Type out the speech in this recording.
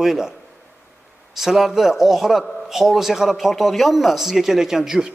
Qo'yinglar. Sizlarni oxirat hovlisiga qarab tortadiganmi sizga kelayotgan juft?